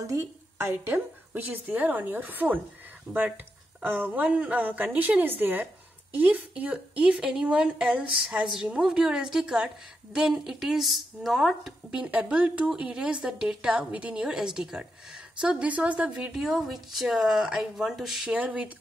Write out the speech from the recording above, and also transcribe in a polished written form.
The item which is there on your phone. But one condition is there. If anyone else has removed your SD card, then it is not been able to erase the data within your SD card. So this was the video which I want to share with